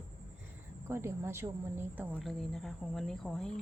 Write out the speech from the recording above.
ก็เดี๋ยวมาชมวันนี้ต่อเลยนะคะ ของวันนี้ขอให้